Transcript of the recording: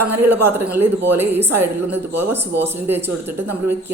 അങ്ങനെയുള്ള പാത്രങ്ങളിൽ ഇതുപോലെ ഈ സൈഡിലൊന്ന് ഇതുപോലെ കുറച്ച് വാസ്ലിൻ തേച്ച് കൊടുത്തിട്ട് നമ്മൾ വെക്കുക.